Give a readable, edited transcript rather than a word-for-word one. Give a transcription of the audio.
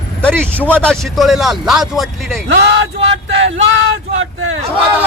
तरी शुभदा शितोळेला लाज वाटली नाही. लाज वाटते, लाज वाटते. शुभदा.